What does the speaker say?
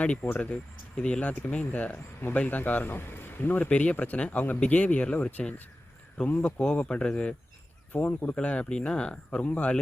போடுறது, இது எல்லாத்துக்குமே இந்த மொபைல் தான் காரணம். இன்னொரு பெரிய பிரச்சனை, அவங்க பிஹேவியரில் ஒரு சேஞ்ச். ரொம்ப கோவப்படுறது, ஃபோன் கொடுக்கல அப்படின்னா ரொம்ப.